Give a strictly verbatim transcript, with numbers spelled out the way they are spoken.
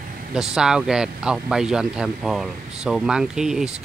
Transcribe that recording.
The south gate of Bayon Temple. So monkey is.